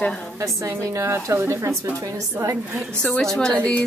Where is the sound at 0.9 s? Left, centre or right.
Right.